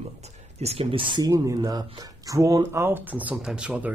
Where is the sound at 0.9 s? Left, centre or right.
Right.